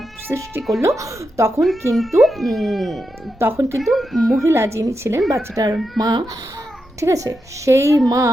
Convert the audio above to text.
সৃষ্টি করলো, তখন কিন্তু মহিলা যিনি ছিলেন বাচ্চাটার মা, ঠিক আছে, সেই মা।